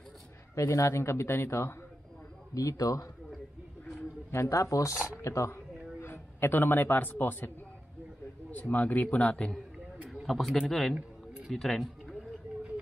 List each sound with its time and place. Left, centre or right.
0.6 s a man's voice: left
2.8 s speech: left
4.3 s speech: left
4.9 s speech: right
5.2 s a man's voice: left
10.2 s a man's voice: centre
11.5 s a sound: centre